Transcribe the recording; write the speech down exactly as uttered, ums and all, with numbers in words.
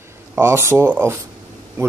Also, of